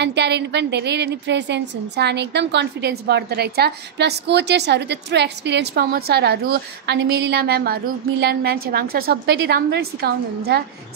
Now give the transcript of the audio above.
अनि त्यहाँनिर पनि धेरै नै प्रेजेन्स हुन्छ अनि एकदम कन्फिडेन्स बढ्दो रहेछ। प्लस कोचेसहरू त्यत्रो एक्सपिरियन्स, प्रमोद सरहरू अनि मेलिना म्यामहरू, मिलन म्याम, छेवाङ सर सबैले राम्ररी सिकाउनुहुन्छ।